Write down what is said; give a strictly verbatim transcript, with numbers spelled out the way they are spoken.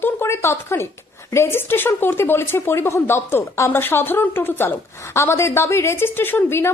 নতুন করে তাৎক্ষণিক রেজিস্ট্রেশন করতে বলেছে পরিবহন দপ্তর। আমরা সাধারণ টোটো চালক, আমাদের দাবি রেজিস্ট্রেশন বিনা।